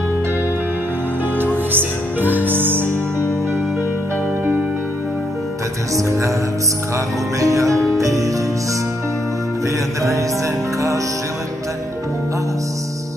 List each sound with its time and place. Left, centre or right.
1.4 s music: right
5.9 s music: right
7.3 s music: right